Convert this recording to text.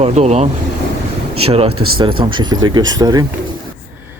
Yuxarıda olan şəraiti sizlərə tam şəkildə göstərim.